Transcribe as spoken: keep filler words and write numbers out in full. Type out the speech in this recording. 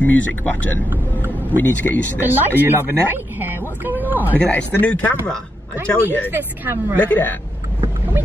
Music button. We need to get used to this. Are you loving it? Great here. What's going on? Look at that. It's the new camera. I, I tell you. This camera. Look at it. Can we